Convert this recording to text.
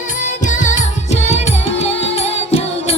দাও ছেড়ে।